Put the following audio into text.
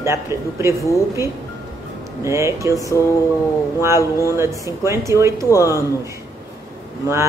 Do Prevup, né, que eu sou uma aluna de 58 anos, mas